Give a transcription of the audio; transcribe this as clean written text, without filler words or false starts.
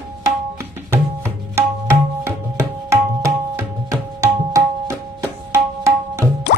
(no speech)